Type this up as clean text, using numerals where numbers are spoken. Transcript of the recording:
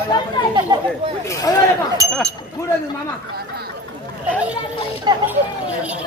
கூட மாமா.